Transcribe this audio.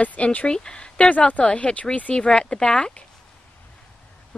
Entry. There's also a hitch receiver at the back.